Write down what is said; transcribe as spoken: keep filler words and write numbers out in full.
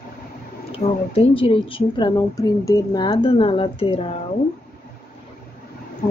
Ó, bem direitinho pra não prender nada na lateral.